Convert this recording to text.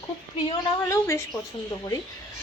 খুব প্রিয় না হলেও বেশ পছন্দ করি।